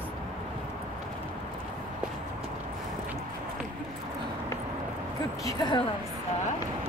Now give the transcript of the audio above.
Good girl, Elsa.